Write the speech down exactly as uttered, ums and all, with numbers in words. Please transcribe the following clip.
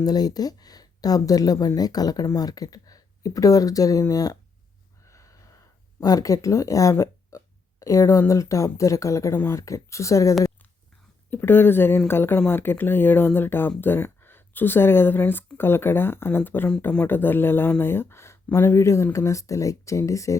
వందలు అయితే టాప్ ధరలో పడినాయి కలకడ మార్కెట్. ఇప్పటి వరకు జరిగిన మార్కెట్లో యాభై ఏడు వందల టాప్ ధర కలకడ మార్కెట్. చూసారు కదా, ఇప్పటివరకు జరిగిన కలకడ మార్కెట్లో ఏడు వందల టాప్ ధర. చూసారు కదా ఫ్రెండ్స్, కలకడ, అనంతపురం టమాటో ధరలు ఎలా ఉన్నాయో. మన వీడియో కనుక నచ్చితే లైక్ చేయండి, షేర్.